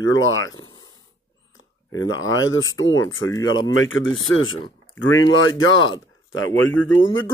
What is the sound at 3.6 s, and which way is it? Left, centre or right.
Speech, left.